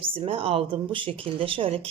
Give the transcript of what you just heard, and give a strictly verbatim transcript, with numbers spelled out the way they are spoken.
Tepsime aldım bu şekilde şöyle.